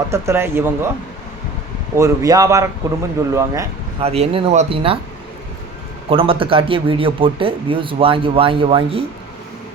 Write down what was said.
மொத்தத்தில் இவங்க ஒரு வியாபார குடும்பம்னு சொல்லுவாங்க. அது என்னென்னு பார்த்தீங்கன்னா, குடும்பத்தை காட்டியே வீடியோ போட்டு வியூஸ் வாங்கி வாங்கி வாங்கி.